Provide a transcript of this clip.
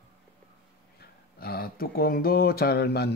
뚜껑도 잘